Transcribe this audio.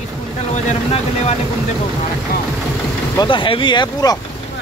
Quintal वजन हमने अगले वाले कुंदे को उठा रखा, मतलब हैवी है पूरा।